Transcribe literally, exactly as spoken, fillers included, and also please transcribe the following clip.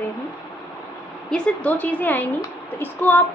रही हूँ। ये सिर्फ दो चीज़ें आएंगी, तो इसको आप।